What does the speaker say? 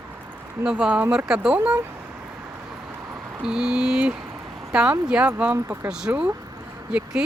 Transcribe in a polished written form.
Нова Меркадона. І там я вам покажу, який